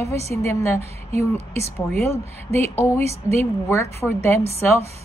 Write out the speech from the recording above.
Never seen them na yung spoiled. They work for themselves.